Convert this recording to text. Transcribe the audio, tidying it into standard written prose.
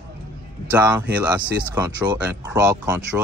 Downhill assist control and crawl control.